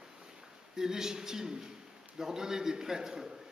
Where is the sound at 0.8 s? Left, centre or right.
Centre.